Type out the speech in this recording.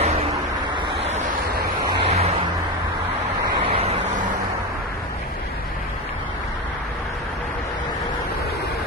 (no speech)